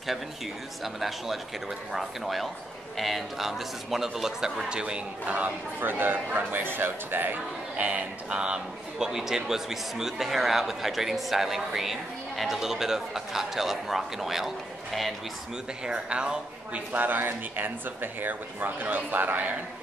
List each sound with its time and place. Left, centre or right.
0.8 s a man's voice: centre
5.2 s speech: right
7.7 s speech: right
8.9 s a man's voice: centre
15.8 s speech: centre
16.9 s speech: right